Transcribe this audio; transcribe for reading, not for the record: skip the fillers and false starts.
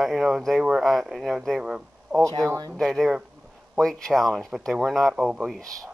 They were weight challenged, but they were not obese.